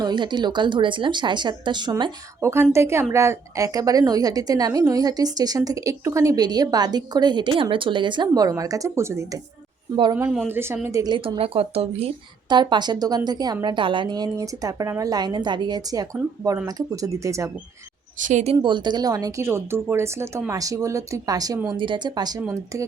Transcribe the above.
Naihati local ধরেছিলাম 7:30টার সময়। ওখান থেকে আমরা একেবারে নৈহাটিতে নামি। নৈহাটি স্টেশন থেকে একটুখানি বেরিয়ে বাঁদিক করে হেঁটেই আমরা চলে গেছিলাম বড়মার কাছে পুজো দিতে। বড়মার মন্দিরের সামনে দেখলেই তোমরা কত ভিড়। তার পাশের দোকান থেকে আমরা ডালা নিয়ে নিয়েছি, তারপর আমরা লাইনে দাঁড়িয়ে আছি, এখন বড়মাকে পুজো দিতে যাব। সেই দিন বলতে গেলে অনেকই রোদ্দুর পড়েছিল। তো মাসি বললো তুই পাশে মন্দির আছে, পাশের মন্দির থেকে।